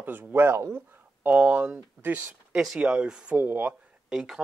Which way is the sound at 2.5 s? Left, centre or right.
Centre.